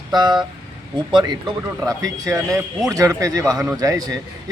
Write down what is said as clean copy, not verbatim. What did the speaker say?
રસ્તા ઉપર એટલો બધો ટ્રાફિક છે અને પૂર ઝડપે જે વાહનો જાય છે.